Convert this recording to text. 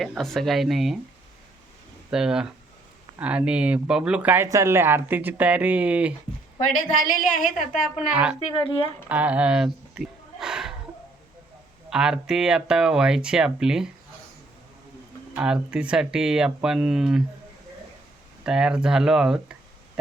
असं काही नाही. तर आणि बबलू, काय चाललंय? आरतीची तयारी? वडे झालेले आहेत, आता आपण आरती करूया. आरती आता व्हायची आपली. आरतीसाठी आपण तयार झालो आहोत.